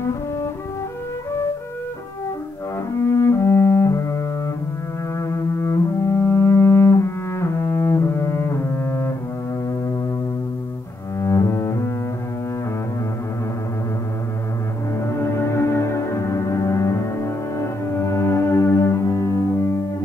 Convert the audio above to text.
(no speech)